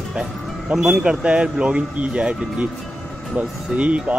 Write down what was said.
है, तब मन करता है ब्लॉगिंग की जाए दिल्ली, बस यही।